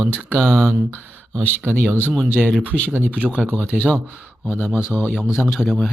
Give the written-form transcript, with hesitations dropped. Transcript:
특강 시간에 연습 문제를 풀 시간이 부족할 것 같아서 남아서 영상 촬영을.